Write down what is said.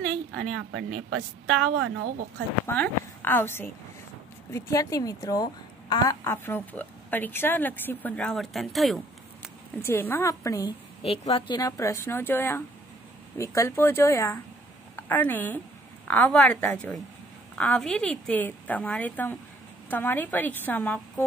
નહીં અને આપણને પછતાવાનો વખત પણ આવશે. વિદ્યાર્થી મિત્રો, આ આપણું પરીક્ષાલક્ષી પુનરાવર્તન થયું, જેમાં આપણે એક વાક્યના પ્રશ્નો જોયા, વિકલ્પો જોયા અને આ વાર્તા જોઈ. આવી રીતે તમારે તમારી પરીક્ષામાં.